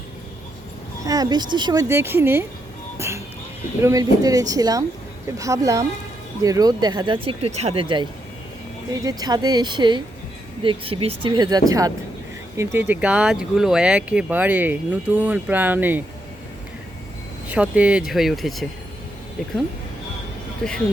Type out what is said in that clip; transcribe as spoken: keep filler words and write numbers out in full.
হ্যাঁ, বৃষ্টির সময় দেখিনি, রুমের ভিতরে ছিলাম, তো ভাবলাম যে রোদ দেখা যাচ্ছে, একটু ছাদে যাই। এই যে ছাদে এসেই দেখছি বৃষ্টি ভেজা ছাদ, কিন্তু এই যে গাছগুলো একেবারে নতুন প্রাণে সতেজ হয়ে উঠেছে। দেখুন কত সুন্দর।